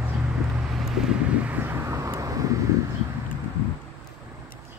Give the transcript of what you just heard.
(no speech)